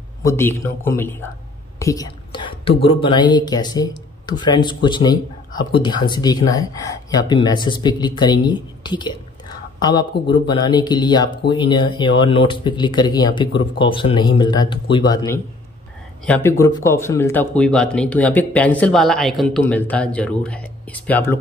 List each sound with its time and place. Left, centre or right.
0.2 s speech: centre